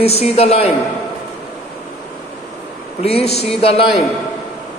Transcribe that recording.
Please see the line. Please see the line.